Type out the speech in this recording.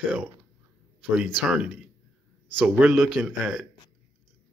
Hell for eternity. So we're looking at